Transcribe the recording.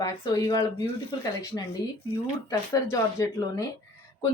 So ఇవాళ beautiful collection అండి. Pure tussar జార్జెట్లోనే.